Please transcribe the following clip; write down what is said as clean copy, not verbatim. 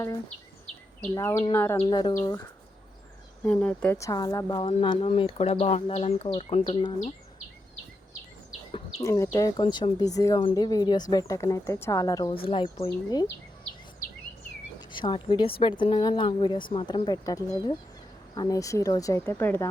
ఎలా ఉన్నారు అందరూ? నేనైతే చాలా బాగున్నాను. మీరు కూడా బాగుండాలని కోరుకుంటున్నాను. నేనైతే కొంచెం బిజీగా ఉండి వీడియోస్ పెట్టకనైతే చాలా రోజులు అయిపోయింది. షార్ట్ వీడియోస్ పెడుతున్నా కానీ లాంగ్ వీడియోస్ మాత్రం పెట్టట్లేదు అనేసి ఈరోజు అయితే పెడదాం.